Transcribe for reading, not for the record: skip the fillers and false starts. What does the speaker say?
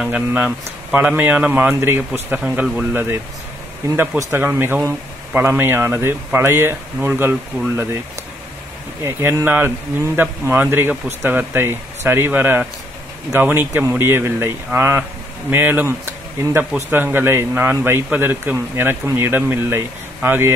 பழமையான மாந்திரிக புஸ்தகங்கள் உள்ளது. இந்த புஸ்தகம் மிகவும் பழமையானது, பழைய நூல்களுக்கு உள்ளது. என்னால் இந்த மாந்திரிக புஸ்தகத்தை சரிவர கவனிக்க முடியவில்லை. மேலும் இந்த புஸ்தகங்களை நான் வைப்பதற்கும் எனக்கும் இடமில்லை. ஆகிய.